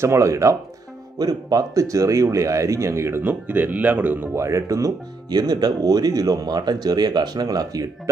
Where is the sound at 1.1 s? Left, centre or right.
Right.